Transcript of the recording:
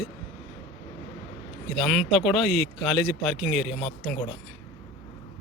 ఇదంతా కూడా ఈ college parking area మొత్తం కూడా.